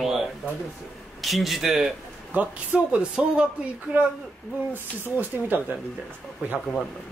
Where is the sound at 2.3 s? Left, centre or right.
Right.